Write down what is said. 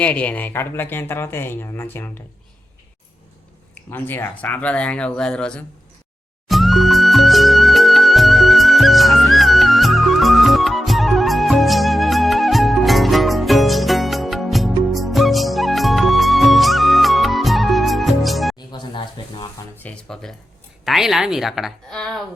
వేడి అయినాయి కడుపులోకి అయిన తర్వాత ఏం కాదు, మంచిగా ఉంటాయి. మంచిగా సాంప్రదాయంగా ఉగాది రోజు. నీకోసం దాచిపెట్టినాం అక్కడ నుంచి చేసి పొద్దున తాగిలా మీరు అక్కడ?